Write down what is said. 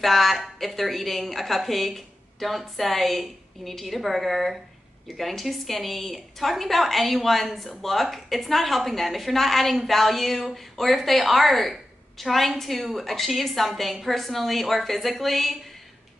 Fat if they're eating a cupcake. Don't say you need to eat a burger, you're getting too skinny. Talking about anyone's look, it's not helping them. If you're not adding value, or if they are trying to achieve something personally or physically,